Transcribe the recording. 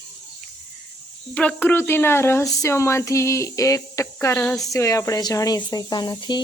પ્રકૃતિના રહસ્યોમાંથી 1% રહસ્યો આપણે જાણી શક્યા નથી.